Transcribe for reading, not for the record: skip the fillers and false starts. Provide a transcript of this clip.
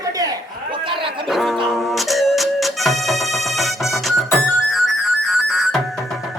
உட்கார்றா கம்பி.